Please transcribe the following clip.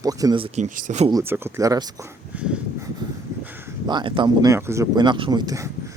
Поки не закінчиться вулиця Котляревського. Да, і там буде якось вже по-інакшому йти.